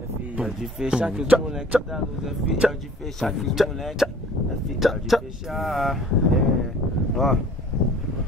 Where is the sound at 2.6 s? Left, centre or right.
Centre.